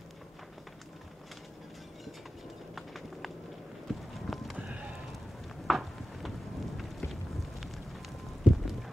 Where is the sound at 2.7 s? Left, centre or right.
Centre.